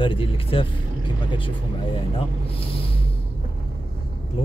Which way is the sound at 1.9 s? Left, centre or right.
Left.